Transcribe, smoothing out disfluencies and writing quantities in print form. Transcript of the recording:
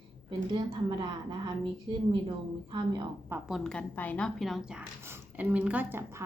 เป็นเรื่องธรรมดานะคะ มีขึ้นมีลงมีเข้ามีออกปะปนกันไปเนาะพี่น้องจ๋าแอดมินก็จะพา